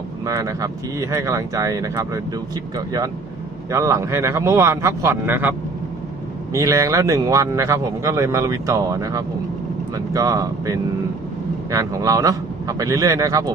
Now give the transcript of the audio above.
ขอบคุณมากนะครับ ที่ให้กำลังใจนะครับเราดูคลิปก็ย้อน ย้อนหลังให้นะครับ เมื่อวานพักผ่อนนะครับ มีแรงแล้ว1วันนะครับ ผมก็เลยมาลุยต่อนะครับ ผมมันก็เป็น งานของเราเนาะทำไปเรื่อยๆนะครับผม